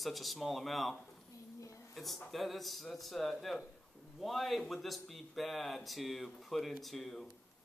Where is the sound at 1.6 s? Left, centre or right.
Left.